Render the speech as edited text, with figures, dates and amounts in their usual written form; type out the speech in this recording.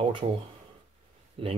Auto.